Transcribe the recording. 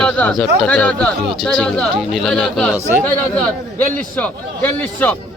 হাজার টাকা বিক্রি হচ্ছে চিংড়িটি, নিলামে এখনো আছে। 4200, 4200।